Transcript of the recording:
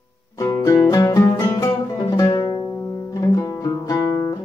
(no speech)